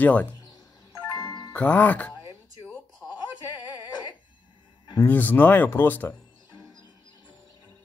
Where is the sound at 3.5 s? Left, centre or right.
Left.